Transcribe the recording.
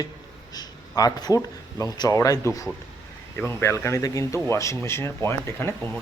8 foot এবং চওড়ায় 2 foot. এবং ব্যালকানিতে কিন্তু ওয়াশিং মেশিনের পয়েন্ট এখানে।